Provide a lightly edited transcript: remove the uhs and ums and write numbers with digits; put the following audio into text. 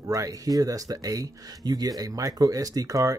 right here. That's the A. You get a micro SD card.